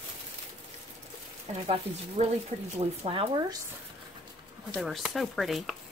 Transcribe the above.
And I got these really pretty blue flowers. Oh, they were so pretty.